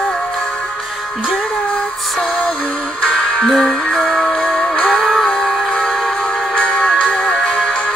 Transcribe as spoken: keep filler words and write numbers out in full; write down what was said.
You're not sorry, no, no.